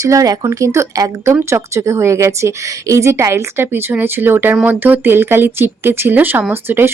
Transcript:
আর এখন কিন্তু একদম চকচকে হয়ে গেছে। এই যে টাইলসটা পিছনে ছিল ওটার মধ্যেও তেলকালি চিপকে ছিল, সমস্তটাই।